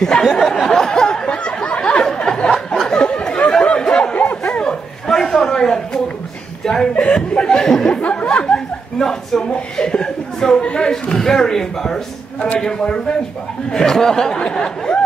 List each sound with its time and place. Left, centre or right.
0.0 s a sound: centre
2.9 s chatter: left
4.4 s dog: centre
5.0 s a sound: centre
6.6 s chuckle: centre
8.0 s chuckle: left
9.0 s a sound: centre
9.5 s chuckle: centre
12.5 s speech: centre